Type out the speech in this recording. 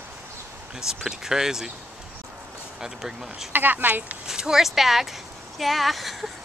It's pretty crazy. I didn't bring much. I got my tourist bag. Yeah.